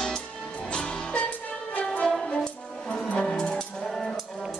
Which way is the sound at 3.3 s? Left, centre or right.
Centre.